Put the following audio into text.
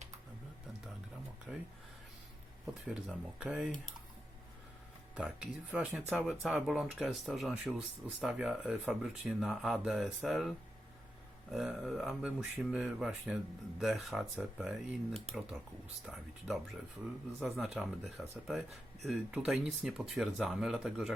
Dobra, pentagram, OK. Potwierdzam OK. Tak, i właśnie cała bolączka jest to, że on się ustawia fabrycznie na ADSL, a my musimy właśnie DHCP, inny protokół ustawić. Dobrze, zaznaczamy DHCP. Tutaj nic nie potwierdzamy, dlatego że